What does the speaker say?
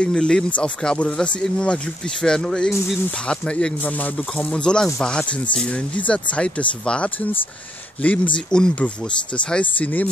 Irgendeine Lebensaufgabe oder dass sie irgendwann mal glücklich werden oder irgendwie einen Partner irgendwann mal bekommen. Und so lange warten sie. Und in dieser Zeit des Wartens leben sie unbewusst. Das heißt, sie nehmen